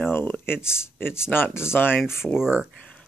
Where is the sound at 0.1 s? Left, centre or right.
Left.